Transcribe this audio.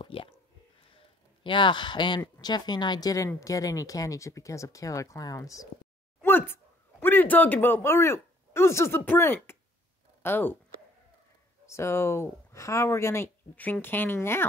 Yeah. Yeah, and Jeffy and I didn't get any candy just because of Killer Klownz. What? What are you talking about, Mario? It was just a prank. Oh. So, how are we gonna drink candy now?